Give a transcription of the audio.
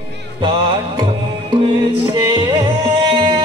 का तुमसे।